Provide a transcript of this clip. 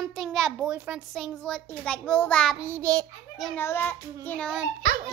Something that boyfriend sings with. He's like, boo ba bee bit. You know that? Do you know him?